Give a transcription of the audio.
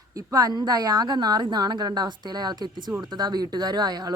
ഇപ്പം എന്തായി, ആകെ നാറി നാണം കിടേണ്ട അവസ്ഥയിൽ അയാൾക്ക് എത്തിച്ചു കൊടുത്തത് ആ വീട്ടുകാരും അയാളും.